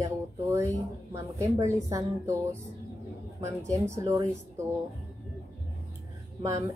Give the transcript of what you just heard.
Hutoy, Ma'am Kimberly Santos, Ma'am James Loristo, Ma'am